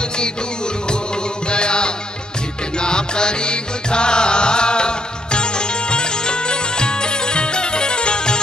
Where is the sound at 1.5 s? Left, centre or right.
Left.